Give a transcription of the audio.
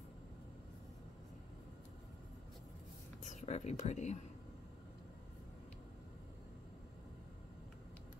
It's very pretty.